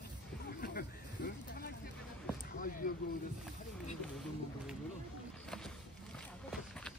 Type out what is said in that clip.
아, 이거.